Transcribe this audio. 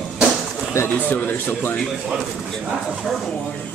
That dude's still over there still playing.